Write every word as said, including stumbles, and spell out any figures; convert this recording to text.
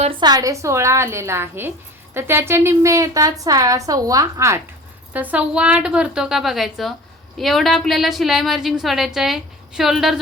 तर साडे सोळा आलेला आहे, तर त्याच्या निम्मे येतात सा सव्वा आठ. तर सव्वा आठ भरतो का बघायचं. एवढं आपल्याला शिलाई मार्जिन सोडायचं आहे. शोल्डर.